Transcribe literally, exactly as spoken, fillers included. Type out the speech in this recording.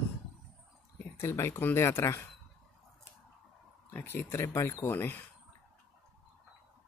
Este es el balcón de atrás. Aquí hay tres balcones.